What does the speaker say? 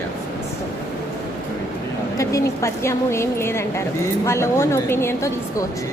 ఇంకా దీనికి పథ్యము ఏం లేదంటారు, వాళ్ళ ఓన్ ఒపీనియన్తో తీసుకోవచ్చు.